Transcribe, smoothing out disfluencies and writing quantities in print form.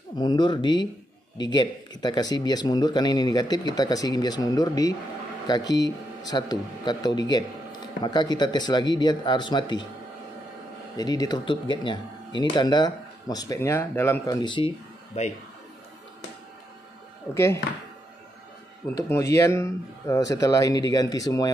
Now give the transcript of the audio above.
Mundur di gate. Kita kasih bias mundur karena ini negatif, kita kasih bias mundur di kaki 1 atau di gate. Maka kita tes lagi, dia harus mati. Jadi ditutup gate-nya. Ini tanda MOSFET-nya dalam kondisi baik. Oke. Untuk pengujian setelah ini diganti semua.